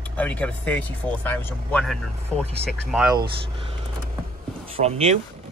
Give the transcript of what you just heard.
Only covered 34,146 miles from new.